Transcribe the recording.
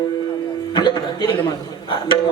आले का? ते.